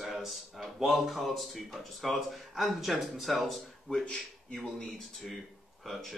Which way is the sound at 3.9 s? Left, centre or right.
Centre.